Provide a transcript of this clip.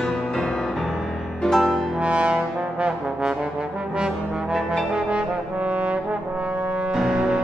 (no speech)